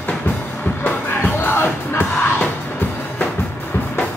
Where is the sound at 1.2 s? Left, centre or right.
Left.